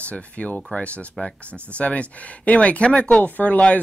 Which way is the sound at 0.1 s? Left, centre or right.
Left.